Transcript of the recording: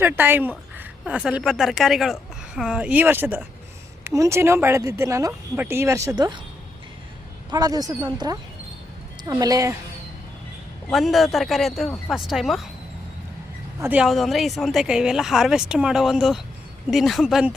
Time ಸ್ವಲ್ಪ ತರಕಾರಿಗಳು ಈ ವರ್ಷದ, ಮುಂಚೆನೂ ಬೆಳೆದಿದ್ದೆ ನಾನು, ಬಟ್ ಈ ವರ್ಷದ್ದು ಭಾಳ ದಿವಸದ ನಂತರ. ಆಮೇಲೆ ಒಂದು ತರಕಾರಿ ಅಂತೂ ಫಸ್ಟ್ ಟೈಮು. ಅದು ಯಾವುದು ಅಂದರೆ ಈ ಸೌತೆಕಾಯಿ. ಇವೆಲ್ಲ ಹಾರ್ವೆಸ್ಟ್ ಮಾಡೋ ಒಂದು ದಿನ ಬಂತು.